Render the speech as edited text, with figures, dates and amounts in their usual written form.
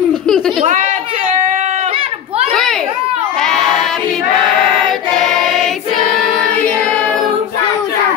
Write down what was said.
1, 2, 3. Happy birthday to you.